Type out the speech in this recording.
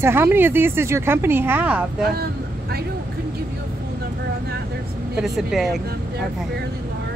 So how many of these does your company have? I couldn't give you a full number on that. There's many, But it's a big of them. They're fairly large.